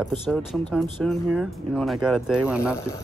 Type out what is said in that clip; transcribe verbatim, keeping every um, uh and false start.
Episode sometime soon here. You know, when I got a day where I'm not doing.